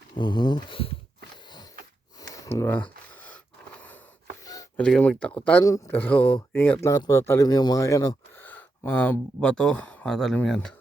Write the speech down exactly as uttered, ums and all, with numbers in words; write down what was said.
Mhm. Diba? Pwede kayo magtakutan, pero ingat lang at matatalim yung mga yan, oh. Mga bato, matatalim yan.